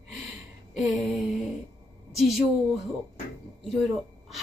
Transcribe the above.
事情をいろいろ。